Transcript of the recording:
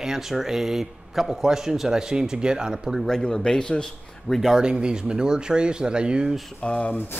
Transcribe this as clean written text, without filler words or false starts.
Answer a couple questions that I seem to get on a pretty regular basis regarding these manure trays that I use.